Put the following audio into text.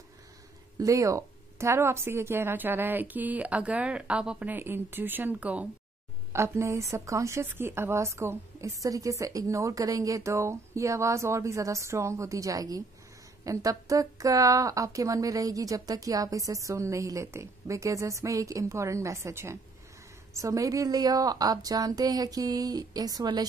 लियो, tarot आपसे ये कहना चाह रहा है कि अगर आप अपने इंट्यूशन को, अपने सबकॉन्शियस की आवाज़ को इस तरीके से इग्नोर करेंगे तो ये आवाज़ और भी ज़्यादा स्ट्रांग होती जाएगी एंड तब तक आपके मन में रहेगी जब तक कि आप इसे सुन नहीं लेते, because इसमें एक इम्पॉर्टेंट मैसेज है। सो मे बी लियो, आप जानते हैं कि इस रिलेशन